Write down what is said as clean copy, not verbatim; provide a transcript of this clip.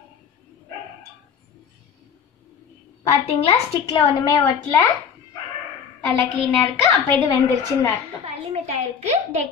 பார்த்தீங்களா, ஸ்டிக்கில் ஒன்றுமே ஒட்டல, நல்லா க்ளீனாக இருக்குது. அப்போ இது வெந்துருச்சுன்னு அர்த்தம். பள்ளி மிட்டாய் இருக்குது.